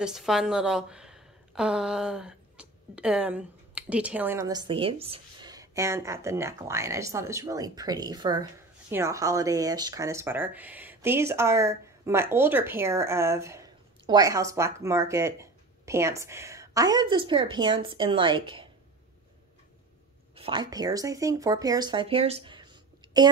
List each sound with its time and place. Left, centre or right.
0.0 s a woman's voice: centre
20.3 s a woman's voice: centre